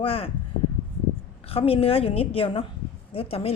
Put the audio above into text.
ว่า เขามีเนื้ออยู่นิดเดียวเนาะเดี๋ยวจะไม่